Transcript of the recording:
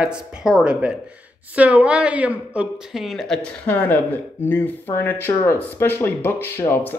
That's part of it. So I obtained a ton of new furniture, especially bookshelves.